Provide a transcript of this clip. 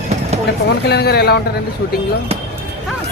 అంటే పవన్ కళ్యాణ్ గారు ఎలా ఉంటారండి షూటింగ్లో?